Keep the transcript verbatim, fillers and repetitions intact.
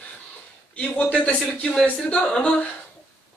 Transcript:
И вот эта селективная среда, она